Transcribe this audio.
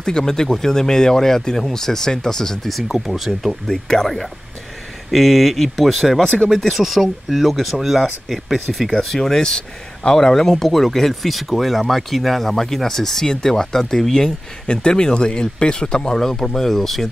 Prácticamente en cuestión de media hora ya tienes un 60-65% de carga. Y pues básicamente esos son lo que son las especificaciones. Ahora hablemos un poco de lo que es el físico de la máquina. La máquina se siente bastante bien. En términos del peso, estamos hablando por medio de